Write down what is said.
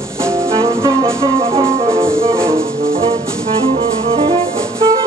(no speech)